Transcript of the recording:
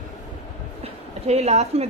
अच्छा, ये लास्ट में।